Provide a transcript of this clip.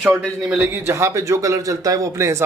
Shortage नहीं मिलेगी। जहां पे जो कलर चलता है वो अपने हिसाब।